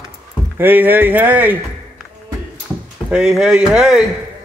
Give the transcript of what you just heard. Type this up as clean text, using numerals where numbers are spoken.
Hey, hey, hey. Hey, hey, hey.